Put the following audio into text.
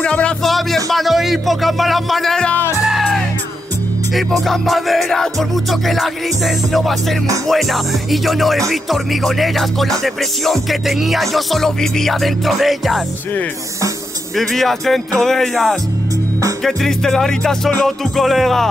Un abrazo a mi hermano y pocas malas maneras. Y pocas maderas, por mucho que la grites, no va a ser muy buena. Y yo no he visto hormigoneras con la depresión que tenía, yo solo vivía dentro de ellas. Sí, vivías dentro de ellas. Qué triste la grita solo tu colega.